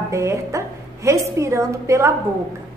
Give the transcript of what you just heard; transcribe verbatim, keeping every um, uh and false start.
Aberta, respirando pela boca.